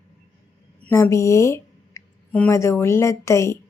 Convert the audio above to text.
நபியே, உமது உள்ளத்தை.